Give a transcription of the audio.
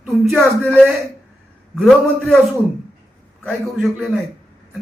तुमचे असलेले गृहमंत्री असून काही करू शकले नाहीत.